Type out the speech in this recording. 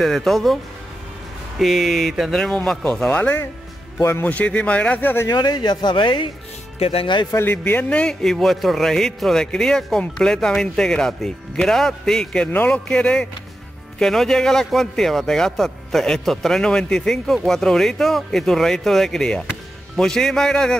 De todo y tendremos más cosas, ¿vale? Pues muchísimas gracias, señores, ya sabéis que tengáis feliz viernes y vuestro registro de cría completamente gratis. Gratis, que no los quiere, que no llega la cuantía, te gastas estos 3,95, 4 euritos y tu registro de cría. Muchísimas gracias.